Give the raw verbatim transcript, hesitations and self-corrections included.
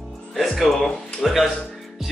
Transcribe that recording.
It's cool. Look how she,